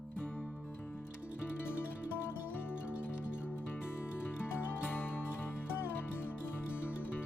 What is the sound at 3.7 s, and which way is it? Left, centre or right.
Music, left.